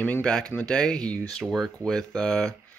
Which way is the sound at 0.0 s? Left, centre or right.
Centre.